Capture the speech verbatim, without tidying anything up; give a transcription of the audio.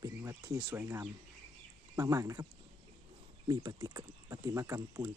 เป็นวัดที่สวยงาม มาก ๆ นะครับ มีปฏิประติมากรรมปูน